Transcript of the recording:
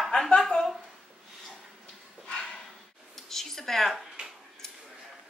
Unbuckle. She's about